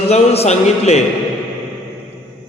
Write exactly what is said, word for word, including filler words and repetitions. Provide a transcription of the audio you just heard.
समजावून सांगितले.